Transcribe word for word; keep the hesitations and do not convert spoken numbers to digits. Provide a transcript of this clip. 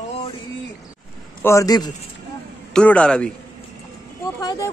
ओ हरदीप, तू नहीं उड़ा रहा अभी? वो फायदा।